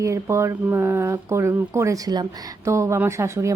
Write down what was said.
বিয়ের পর করেছিলাম। তো আমার শাশুড়ি।